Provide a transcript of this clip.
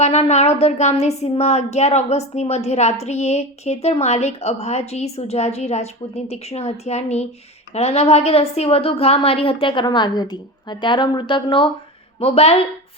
તાલુકાના નાળોદર ગામની સીમમાં 11 ઓગસ્ટની મધ્યરાત્રિએ ખેતર માલિક અભાજી સુજાજી રાજપૂતની તીક્ષ્ણ હથિયારની ગળાના ભાગે 10થી વધુ ઘા મારી હત્યા કરવામાં આવી હતી. હત્યારો મૃતકનો મોબાઈલ.